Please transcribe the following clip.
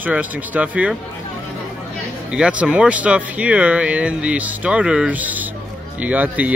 Interesting stuff here. You got some more stuff here in the starters. You got the